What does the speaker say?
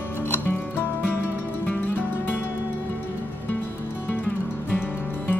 (no speech)